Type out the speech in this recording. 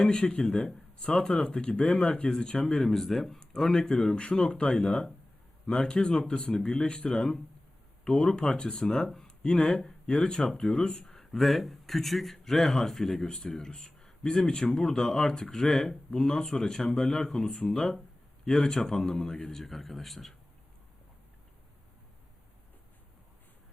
Aynı şekilde sağ taraftaki B merkezli çemberimizde örnek veriyorum şu noktayla merkez noktasını birleştiren doğru parçasına yine yarıçap diyoruz ve küçük r harfiyle gösteriyoruz. Bizim için burada artık R bundan sonra çemberler konusunda yarıçap anlamına gelecek arkadaşlar.